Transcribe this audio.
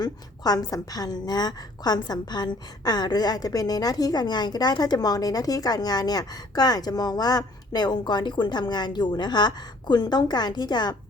ความสัมพันธ์นะความสัมพันธ์หรืออาจจะเป็นในหน้าที่การงานก็ได้ ถ้าจะมองในหน้าที่การงานเนี่ยก็อาจจะมองว่าในองค์กรที่คุณทำงานอยู่นะคะ คุณต้องการที่จะ